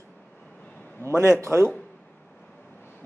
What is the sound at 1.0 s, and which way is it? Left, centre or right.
Speech, right.